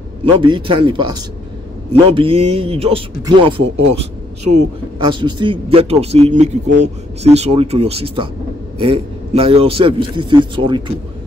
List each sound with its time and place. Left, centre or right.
0.2 s speech: right